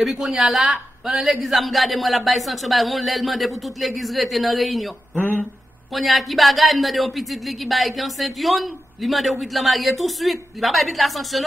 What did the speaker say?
Epi kounye a la, pandan legliz la m gade m wè l ap bay sanksyon, bay yon lè l mande pou tout legliz rete nan reyinyon. Kounye a ki bagay, m tande yon pitit li ki bay ki ansent youn, li mande pou pitit la marye touswit. Li pa bay pitit la sanksyon non.